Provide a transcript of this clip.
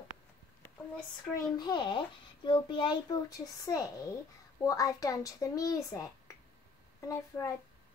On this screen here, you'll be able to see what I've done to the music. Whenever I